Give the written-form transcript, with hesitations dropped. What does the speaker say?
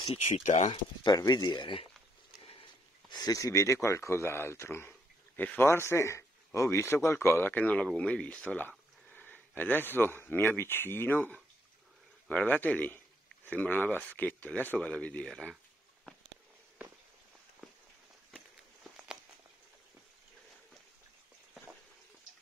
Siccità per vedere se si vede qualcos'altro, e forse ho visto qualcosa che non avevo mai visto là. Adesso mi avvicino, guardate lì, sembra una vaschetta, adesso vado a vedere.